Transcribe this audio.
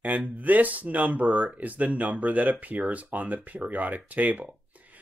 And this number is the number that appears on the periodic table.